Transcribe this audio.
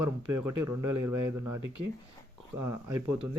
31, 2025 నాటికి అయిపోతుంది.